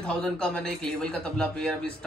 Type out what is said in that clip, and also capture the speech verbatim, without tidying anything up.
Thousand का मैंने एक लेवल का तबला पेयर अभी।